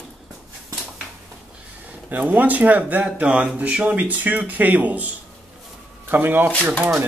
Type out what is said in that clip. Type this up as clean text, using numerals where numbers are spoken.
Now once you have that done, there should only be two cables coming off your harness.